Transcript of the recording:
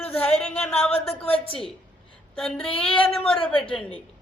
ధైర్యంగా నా వద్దకు వచ్చి తండ్రి అని మొర్రపెట్టండి.